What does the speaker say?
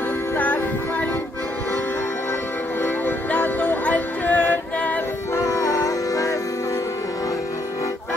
Ist das fein? Ja, so ein schönes Flaches.